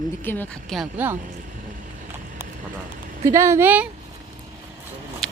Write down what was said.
느낌을 갖게 하고요. 그 다음에.